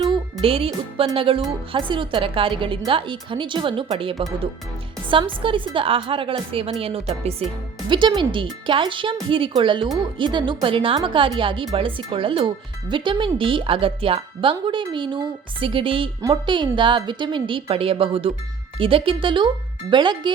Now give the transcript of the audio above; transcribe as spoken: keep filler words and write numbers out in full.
Dairy ಉತ್ಪನ್ನಗಳು, ಹಸಿರು ತರಕಾರಿಗಳಿಂದ ಈ ಖನಿಜವನ್ನು ಪಡೆಯಬಹುದು. ಸಂಸ್ಕರಿಸಿದ ಆಹಾರಗಳ ಸೇವನೆಯನ್ನು ತಪ್ಪಿಸಿ. Vitamin D calcium ಹೀರಿಕೊಳ್ಳಲು, ಇದನ್ನು ಪರಿಣಾಮಕಾರಿಯಾಗಿ ಬಳಸಿಕೊಳ್ಳಲು ವಿಟಮಿನ್ ಡಿ ಅಗತ್ಯ. ಬಂಗುಡೆ ಮೀನು, ಸಿಗಡಿ, ಮೊಟ್ಟೆಯಿಂದ ವಿಟಮಿನ್ ಡಿ ಪಡೆಯಬಹುದು. ಇದಕ್ಕಿಂತಲೂ ಬೆಳಗ್ಗೆ.